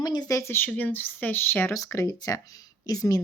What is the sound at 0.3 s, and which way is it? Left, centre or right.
Speech, left.